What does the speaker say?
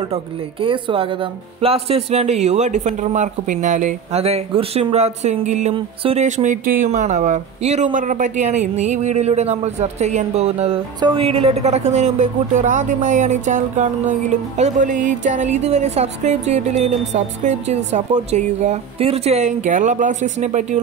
ടോക്കിലേക്ക് സ്വാഗതം. ബ്ലാസ്റ്റേഴ്സ് രണ്ട് യുവ ഡിഫൻഡർമാർക്ക് പിന്നാലെ, അതെ, ഗുർസിമ്രത് സിംഗ് ഗില്ലും സുരേഷ് മീറ്റിയുമാണ് അവർ. ഈ റൂമറിനെ പറ്റിയാണ് ഇന്ന് ഈ വീഡിയോയിലൂടെ നമ്മൾ ചർച്ച ചെയ്യാൻ പോകുന്നത്. സോ വീഡിയോയിലോട്ട് കടക്കുന്നതിന് മുമ്പേ കൂട്ടുകാർ ആദ്യമായാണ് ഈ ചാനൽ കാണുന്നതെങ്കിലും അതുപോലെ ഈ ചാനൽ ഇതുവരെ സബ്സ്ക്രൈബ് ചെയ്തിട്ടില്ലെങ്കിലും സബ്സ്ക്രൈബ് ചെയ്ത് സപ്പോർട്ട് ചെയ്യുക. തീർച്ചയായും കേരള ബ്ലാസ്റ്റേഴ്സിനെ പറ്റിയുള്ള